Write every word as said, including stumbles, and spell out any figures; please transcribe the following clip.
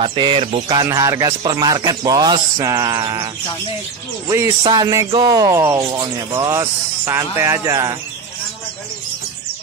Khawatir, bukan harga supermarket, bos. Nah, bisa nego pokoknya, bos. Santai aja.